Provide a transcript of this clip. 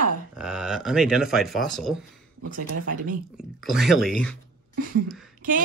Unidentified fossil. Looks identified to me. Glalie.